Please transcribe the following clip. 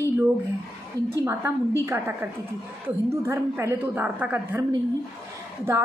लोग हैं, इनकी माता मुंडी काटा करती थी। तो हिंदू धर्म पहले तो उदारता का धर्म नहीं है। उदार।